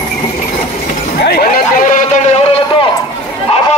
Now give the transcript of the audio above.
ఎవరు.